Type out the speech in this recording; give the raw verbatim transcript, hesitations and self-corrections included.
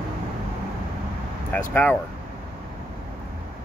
Has power.